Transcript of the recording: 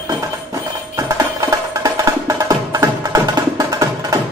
(no speech)